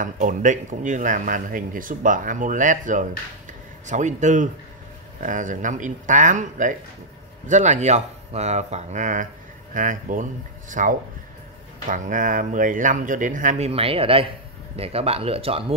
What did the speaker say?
Ổn định, cũng như là màn hình thì Super AMOLED rồi 6 inch 4 rồi 5 inch 8 đấy, rất là nhiều, khoảng 2 4 6 khoảng 15 cho đến 20 máy ở đây để các bạn lựa chọn mua.